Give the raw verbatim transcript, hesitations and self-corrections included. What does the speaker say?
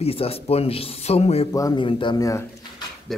Piece of sponge somewhere for me when time yeah.